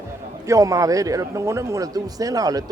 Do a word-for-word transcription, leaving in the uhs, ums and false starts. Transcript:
ပျော်မှာပဲလေ။အဲ့တော့ငိုနေမငိုနေ သူဆင်းလာတော့လေ။